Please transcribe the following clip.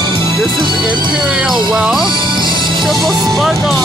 This is Imperial Wealth Triple Sparkle.